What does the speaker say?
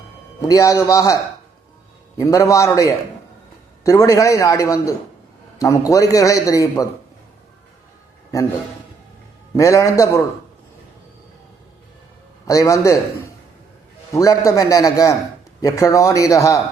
முடியாததுமாக எம்பெருமானுடைய திருவடிகளை நாடி வந்து நம் கோரிக்கைகளை தெரிவிப்பது என்பது மேலெழுந்த பொருள். அதை வந்து உள்ளர்த்தம் என்ன எனக்கு யக்ஷணோ நீதகா.